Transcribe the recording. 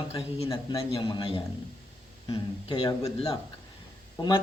Kahihinatnan yung mga yan. Kaya good luck.